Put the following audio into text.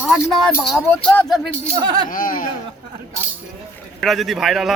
ভাগ নয় বাবু তো। এটা যদি ভাইরাল।